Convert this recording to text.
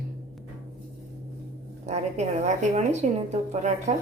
તો આ રીતે હળવાથી વણીશું ને તો પરાઠા.